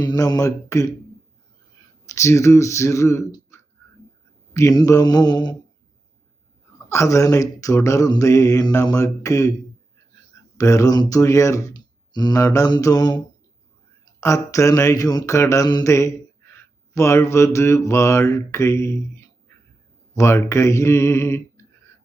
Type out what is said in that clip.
நமக்கு சிறு சிறு இன்பமோ அதனைத் தொடர்ந்தே நமக்கு பெருந்துயர் நடந்தும் அத்தனையும் கடந்தே வாழ்வது வாழ்க்கை. வாழ்க்கையில்.